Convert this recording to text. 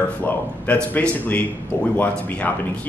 Airflow. That's basically what we want to be happening here.